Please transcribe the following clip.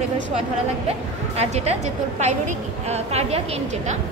এভাবে শোয়া ধরা লাগবে। আর যেটা যে তোর pyloric cardiac and যেটা।